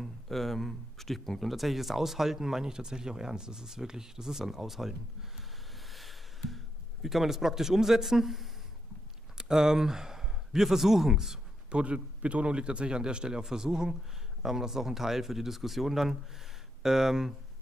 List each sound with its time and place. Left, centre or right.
0.0 s speech: centre
5.9 s a sound: centre
9.4 s speech: centre
11.7 s a man's voice: right; by 17.3 s centre